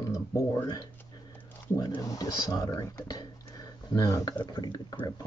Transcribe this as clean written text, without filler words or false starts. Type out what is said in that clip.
From the board when I'm desoldering it. Now I've got a pretty good grip